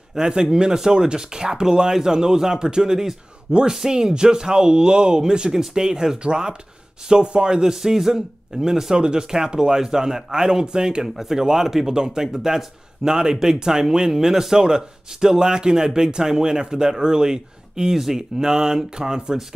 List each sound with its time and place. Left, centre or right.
0.1 s speech: right
7.7 s speech: centre
8.9 s speech: right
11.0 s speech: centre